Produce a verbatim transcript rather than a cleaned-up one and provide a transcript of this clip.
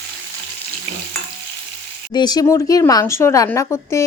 দেশি মুরগির মাংস রান্না করতে।